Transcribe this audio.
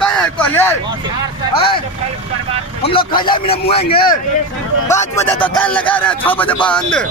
पहले हम लोग खैला में मुएंगे। 5 बजे दुकान लगा रहे हैं, 6 बजे बंद।